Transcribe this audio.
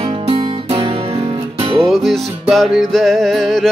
Oh, this body that